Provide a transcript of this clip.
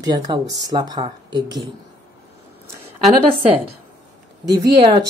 Bianca will slap her again. Another said, the VAR.